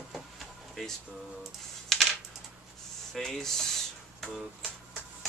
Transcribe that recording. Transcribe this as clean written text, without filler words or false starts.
Facebook. Facebook.